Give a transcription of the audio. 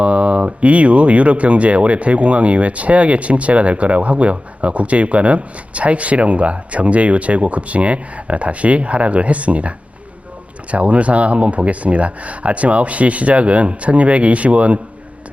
EU 유럽 경제 올해 대공황 이후에 최악의 침체가 될 거라고 하고요. 국제유가는 차익 실현과 정제유 재고 급증에 다시 하락을 했습니다. 자, 오늘 상황 한번 보겠습니다. 아침 9시 시작은 1220원.